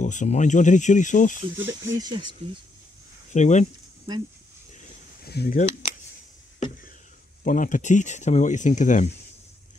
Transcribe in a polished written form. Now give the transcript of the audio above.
Sauce on mine. Do you want any chilli sauce? A little bit, please. Yes, please. Say when? When? Here we go. Bon appetit. Tell me what you think of them.